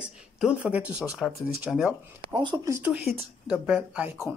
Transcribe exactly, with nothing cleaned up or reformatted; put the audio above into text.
Don't forget to subscribe to this channel. Also, please do hit the bell icon.